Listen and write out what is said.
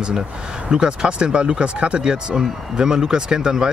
Sinne. Lukas passt den Ball, Lukas cuttet jetzt und wenn man Lukas kennt, dann weiß